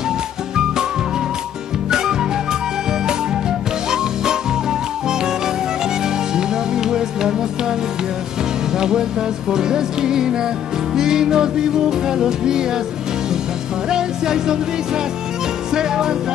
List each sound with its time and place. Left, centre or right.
1.9 s music: centre
8.7 s music: centre
13.8 s music: centre
15.7 s music: centre